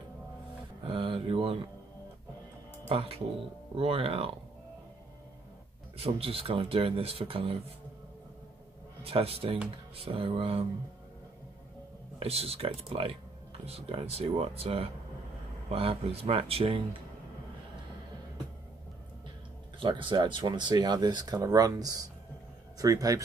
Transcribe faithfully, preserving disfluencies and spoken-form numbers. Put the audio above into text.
Uh, do we want Battle Royale? So I'm just kind of doing this for kind of testing. So um, let's just go to play. Let's go and see what, uh, what happens. Matching. 'Cause like I said, I just want to see how this kind of runs. Three paper.